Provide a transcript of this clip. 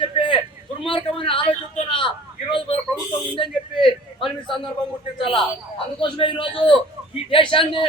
చెప్పి దుర్మార్గమైన ఆలోచనతో ఈ రోజు మన ప్రభుత్వం ఉందని చెప్పి మనం ఈ సందర్భం గుర్తించాలా. అందుకోసమే ఈ రోజు ఈ దేశాన్ని.